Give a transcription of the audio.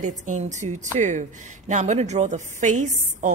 It into two. Now I'm going to draw the face of